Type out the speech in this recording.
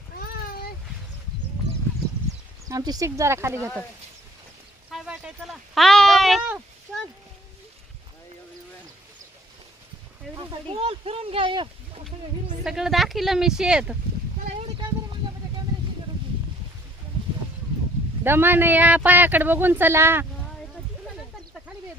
आमची शिक जरा खाली घेतो. हाय बाय, काय चला. हाय. चल. असं गोल फिरून घ्या हे. सगळं हिरवं हिरवं. सगळं दाखिलं मी शेत. चला, एवढे कॅमेरे म्हणल्या म्हणजे कॅमेऱ्याची गरज नाही. दमान या, पायाकडे बघून चला. तुला नंतर तिथं खाली.